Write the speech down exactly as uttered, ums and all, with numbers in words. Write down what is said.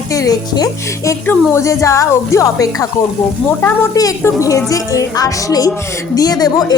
রেখে একটু মজে যাওয়া অবধি অপেক্ষা করব। মোটামুটি একটু ভেজে আসলেই দিয়ে দেব।